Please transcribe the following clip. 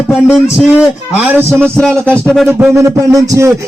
పండించి 6 సంవత్సరాలు కష్టపడి భూమిని పండించి.